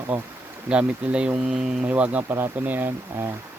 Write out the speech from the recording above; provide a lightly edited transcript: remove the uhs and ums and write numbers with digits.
Ako, gamit nila yung mahiwagang aparato na yan.